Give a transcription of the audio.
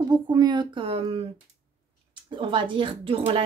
Beaucoup mieux que, on va dire, durant la